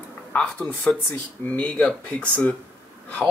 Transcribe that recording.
48 Megapixel.